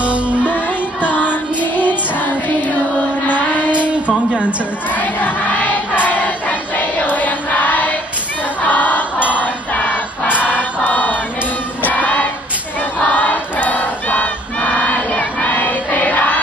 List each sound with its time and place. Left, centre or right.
0.0 s music: right
1.0 s music: left
3.3 s child singing: left
4.3 s a woman's voice: right
4.9 s choir: left
9.3 s a sound: left
10.3 s choir: left
15.5 s music: left